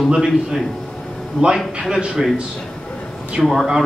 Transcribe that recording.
Living thing. Light penetrates through our outer